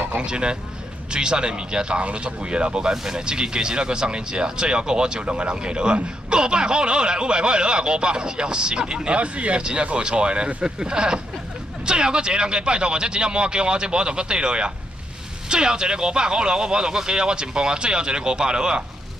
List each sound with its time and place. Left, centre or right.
0.2 s speech: right
2.9 s speech: right
5.2 s speech: right
9.6 s speech: right